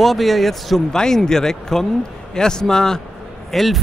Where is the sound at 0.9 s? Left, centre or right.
Centre.